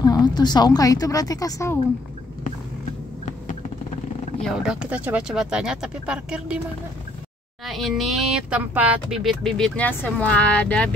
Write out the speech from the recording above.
Oh, tuh saung kayak itu berarti ke saung. Ya udah kita coba-coba tanya, tapi parkir di mana? Nah, ini tempat bibit-bibitnya semua ada.